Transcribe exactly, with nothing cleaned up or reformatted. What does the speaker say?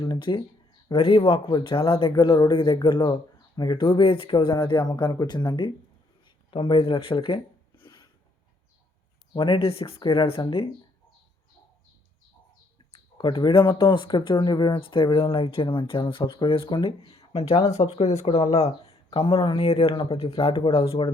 నుంచి very walkable, చాలా దగ్గరలో, రోడ్డుకి దగ్గరలో మనకి two BHK house అనేది అమ్మకానికి వచ్చిందండి తొంభై ఐదు లక్షలకి. One eighty six square yards అండి. కాబట్టి వీడియో మొత్తం స్కిప్ చూడండి. వీడియో నచ్చితే వీడియోని లైక్ చేయండి. మన ఛానల్ సబ్స్క్రైబ్ చేసుకోండి. మన ఛానల్ సబ్స్క్రైబ్ చేసుకోవడం వల్ల ఖమ్మంలో అన్ని ఏరియాలో ఉన్న ప్రతి ఫ్లాట్ కూడా, హౌస్ కూడా.